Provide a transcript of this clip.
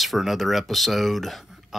For another episode.